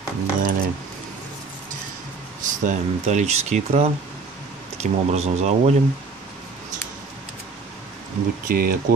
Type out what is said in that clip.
Далее ставим металлический экран. Таким образом заводим. Будьте